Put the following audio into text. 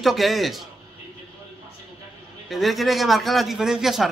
¿Esto qué es? Pedri tiene que marcar las diferencias.